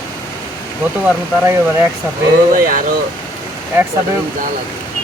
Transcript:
গতবার তার আগে একসাথে ভাই আরো একসাথে যা লাগে।